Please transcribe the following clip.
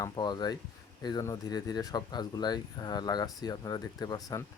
পাওয়া যায়। এই জন্য ধীরে ধীরে সব গাছগুলাই লাগাচ্ছি, আপনারা দেখতে পাচ্ছেন।